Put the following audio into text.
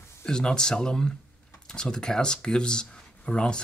is not seldom. So the cask gives around